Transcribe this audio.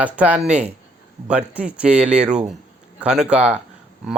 నష్టాన్ని భర్తీ చేయలేరు. కనుక.